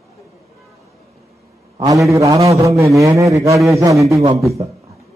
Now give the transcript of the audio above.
వాళ్ళ ఇంటికి రానవసరం లేదు, నేనే రికార్డ్ చేసి వాళ్ళ ఇంటికి పంపిస్తా.